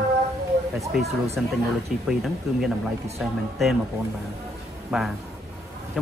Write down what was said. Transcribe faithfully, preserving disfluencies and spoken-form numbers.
S P Solution Technology ពីរហ្នឹងគឺមានតម្លៃពិសេសមែនទែនបងប្អូនបាទបាទ។